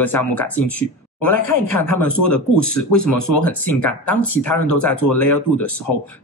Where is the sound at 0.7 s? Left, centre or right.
Left.